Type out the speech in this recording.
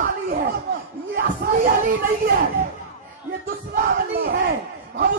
अली है, ये असली अली नहीं है, ये दूसरा अली है। हम।